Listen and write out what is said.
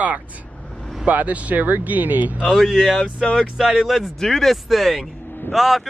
By the Cherogini. Oh yeah, I'm so excited. Let's do this thing. Oh, I feel